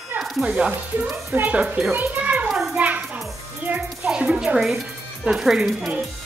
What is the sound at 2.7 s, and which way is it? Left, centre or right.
Child singing, right.